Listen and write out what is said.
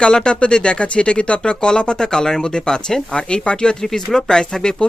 কালারটা আপনাদের দেখাচ্ছি, এটা কিন্তু আপনারা কলাপাতা কালারের মধ্যে পাচ্ছেন। আর এই পাটিয়া থ্রি পিসগুলোর প্রাইস থাকবে।